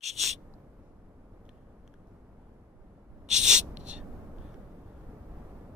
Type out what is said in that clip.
(no speech)